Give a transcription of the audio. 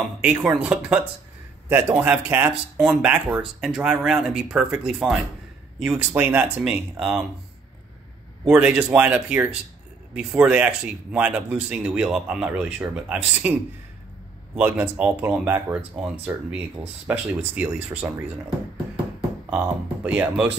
Acorn lug nuts that don't have caps on backwards and drive around and be perfectly fine. You explain that to me. Or they just wind up here before they actually wind up loosening the wheel up. I'm not really sure, but I've seen lug nuts all put on backwards on certain vehicles, especially with Steelies for some reason or other. But yeah, most